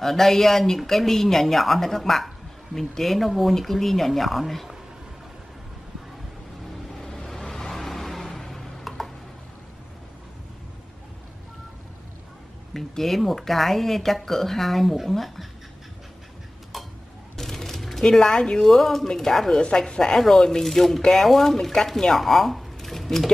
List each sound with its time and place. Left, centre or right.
0.0 s speech: centre
6.9 s vehicle: centre
12.7 s speech: centre
16.7 s tick-tock: centre
17.4 s a sound: centre
18.0 s speech: centre
19.5 s speech: centre